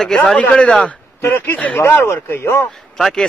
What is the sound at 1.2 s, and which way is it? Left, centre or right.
Speech, left.